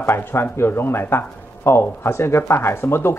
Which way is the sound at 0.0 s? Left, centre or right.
Left.